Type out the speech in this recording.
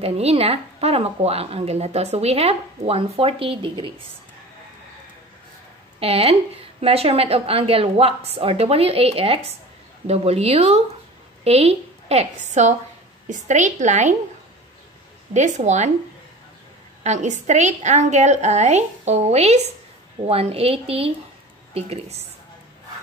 Kanina para makuha ang angle na to. So, we have 140 degrees. And measurement of angle WAX or WAX, WAX. So, straight line, this one, ang straight angle ay always 180 degrees.